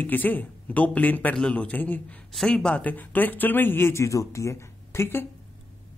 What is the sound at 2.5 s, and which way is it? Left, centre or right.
Speech, centre.